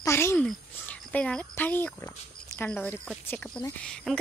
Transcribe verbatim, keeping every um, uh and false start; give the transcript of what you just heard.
പറയുന്നു. അപ്പോൾ ഇതാണ് പഴയ കുളം. കണ്ടോ, ഒരു കൊച്ചൊക്കെ പോകുന്ന നമുക്ക്.